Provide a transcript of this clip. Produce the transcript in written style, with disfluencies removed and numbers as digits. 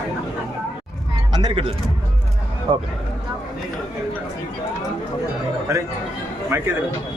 అందరికి ఇక్కడ చూడండి. ఓకే. అరే మైక్ ఎదురు.